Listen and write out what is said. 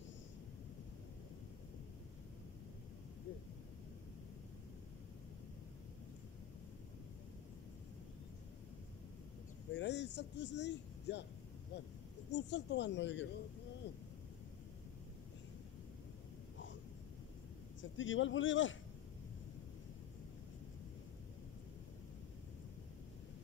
¿Me grabé el salto ese de ahí? Ya, dale. Un salto más no, yo quiero. Sentí que igual volé más.